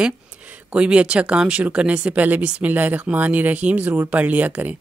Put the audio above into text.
कोई भी अच्छा काम शुरू करने से पहले बिस्मिल्लाहिर्रहमानिर्रहीम ज़रूर पढ़ लिया करें।